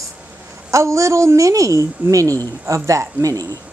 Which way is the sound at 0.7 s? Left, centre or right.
Right.